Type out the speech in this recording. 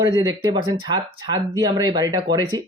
যে দেখতে পাচ্ছেন ছাদ, ছাদ দিয়ে আমরা এই বাড়িটা করেছি।